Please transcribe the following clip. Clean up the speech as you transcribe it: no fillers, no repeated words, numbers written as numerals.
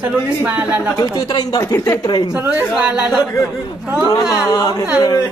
Sa Lunes maalala ko to. Choo-choo train daw, choo-choo train. Sa Lunes maalala ko to. Oo nga, oo nga.